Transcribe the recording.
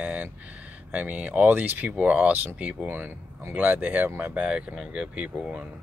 And I mean, all these people are awesome people, and I'm glad they have my back and they're good people. And